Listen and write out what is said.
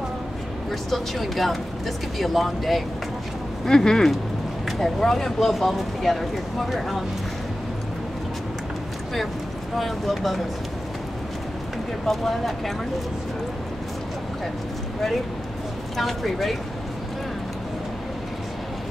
We're still chewing gum. This could be a long day. Mm-hmm. Okay, we're all gonna blow bubbles together. Here, come over here, Ellen. Come here. We're all gonna blow bubbles. Can you get a bubble out of that, Cameron? Okay, ready? Count of three, ready?